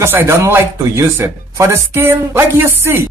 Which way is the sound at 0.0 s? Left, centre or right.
Right.